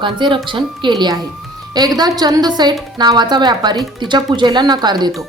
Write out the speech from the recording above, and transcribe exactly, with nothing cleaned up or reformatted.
लोकांचे रक्षण केले आहे. एकदा चंद सेठ नावाचा व्यापारी तिच्या पूजेला नकार देतो.